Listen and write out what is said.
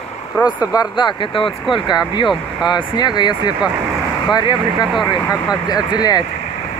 Просто бардак. Это вот сколько объем снега, если по ребре, который отделяет.